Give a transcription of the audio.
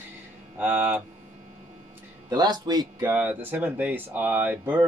The last week, the 7 days, I burned.